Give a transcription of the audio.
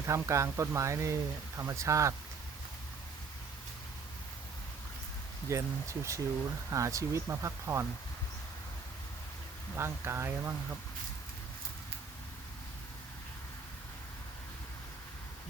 ท่ามกลางต้นไม้นี่ธรรมชาติ เย็นชิวๆหาชีวิตมาพักผ่อน ร่างกายบ้างครับ